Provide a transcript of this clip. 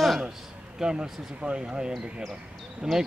Gammarus is a very high indicator. The next